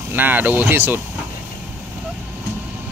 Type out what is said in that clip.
น่าดูที่สุด